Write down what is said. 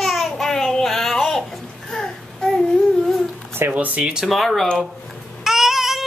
Say, we'll see you tomorrow.